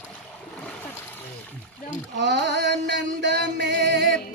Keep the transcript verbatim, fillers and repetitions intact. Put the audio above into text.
ఆనందమే.